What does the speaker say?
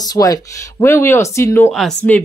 Wife, wey we all still know as May.